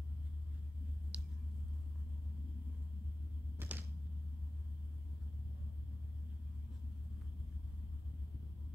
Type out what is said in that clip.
(no speech)